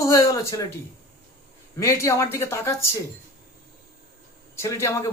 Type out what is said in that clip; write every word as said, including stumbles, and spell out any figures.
হয়ে গেল ছেলেটি, মেয়েটি আমার দিকে তাকাচ্ছে, ছেলেটি আমাকে।